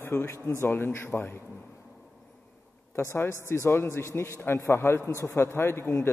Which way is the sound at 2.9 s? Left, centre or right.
Left.